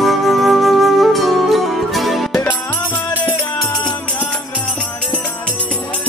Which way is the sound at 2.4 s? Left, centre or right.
Left.